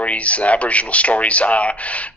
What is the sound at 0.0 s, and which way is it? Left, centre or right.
A man's voice, left.